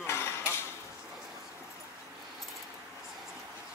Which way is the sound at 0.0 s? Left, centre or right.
Left.